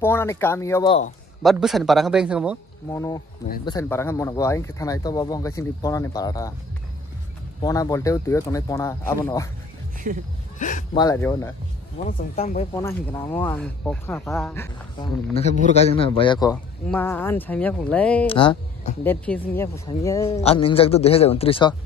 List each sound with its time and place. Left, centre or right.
0.0 s speech: centre
2.9 s speech: centre
7.6 s speech: centre
10.1 s speech: right
10.6 s speech: left
11.0 s speech: centre
12.1 s speech: left; by 15.0 s centre
15.3 s speech: centre
18.2 s speech: centre
19.2 s speech: centre